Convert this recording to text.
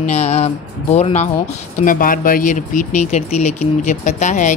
Bore ना हो तो मैं बार बार ये रिपीट नहीं करती, लेकिन मुझे पता है।